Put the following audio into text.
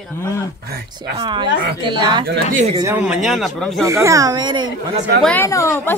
Ay, qué lástima. Yo les dije que veníamos mañana, pero no me hicieron caso. A ver, bueno, pues.